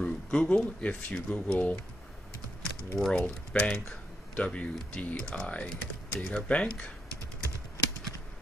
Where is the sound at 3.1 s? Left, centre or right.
Centre.